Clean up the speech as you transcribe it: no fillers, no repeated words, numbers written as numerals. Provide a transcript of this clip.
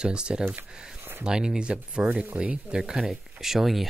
So instead of lining these up vertically, they're kind of showing you